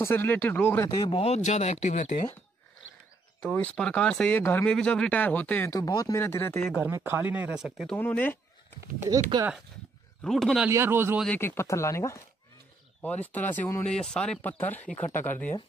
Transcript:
से रिलेटेड लोग रहते हैं, बहुत ज़्यादा एक्टिव रहते हैं। तो इस प्रकार से ये घर में भी जब रिटायर होते हैं तो बहुत मेहनती रहते हैं, ये घर में खाली नहीं रह सकते। तो उन्होंने एक रूट बना लिया रोज़ रोज़ एक एक पत्थर लाने का, और इस तरह से उन्होंने ये सारे पत्थर इकट्ठा कर दिए।